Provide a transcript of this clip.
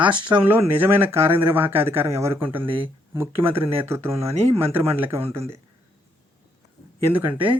రాష్ట్రంలో నిజమైన కార్యనిర్వాహక అధికారం ఎవరికి ఉంటుంది? ముఖ్యమంత్రి నేతృత్వంలోని మంత్రిమండలికి ఉంటుంది. ఎందుకంటే